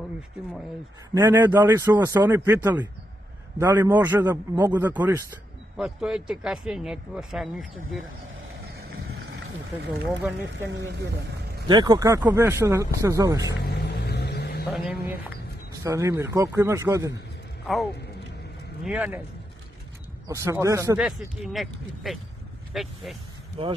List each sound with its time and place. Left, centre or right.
1.1 s speech: centre
10.0 s speech: centre
11.6 s speech: centre
13.7 s vehicle: left
14.7 s speech: centre
15.8 s speech: centre
18.9 s speech: centre
20.2 s speech: centre
21.0 s speech: centre
23.6 s speech: right